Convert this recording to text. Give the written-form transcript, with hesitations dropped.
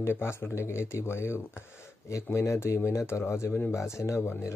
Passport लिएको यति भयो, 1 महिना 2 महिना, तर अझै पनि भएको छैन भनेर।